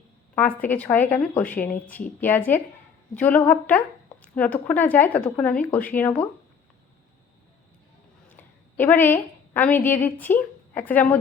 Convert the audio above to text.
5 থেকে 6 আমি কষিয়ে নিচ্ছি। পেঁয়াজের জলোভাবটা যতক্ষণ না যায় ততক্ষণ আমি কষিয়ে নেব। এবারে আমি দিয়ে দিচ্ছি 1 চা চামচ।